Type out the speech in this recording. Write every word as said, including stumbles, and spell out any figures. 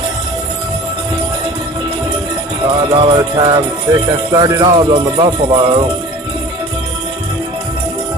Five dollars times six, that's thirty dollars on the buffalo.